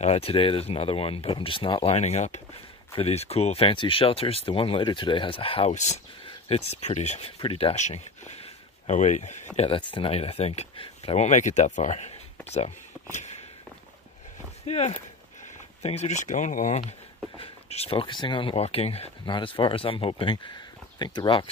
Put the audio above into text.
Today there's another one, but I'm just not lining up for these cool fancy shelters. The one later today has a house. It's pretty, pretty dashing. Oh wait, yeah, that's tonight, I think. But I won't make it that far. So, yeah, things are just going along. Just focusing on walking, not as far as I'm hoping. I think the rocks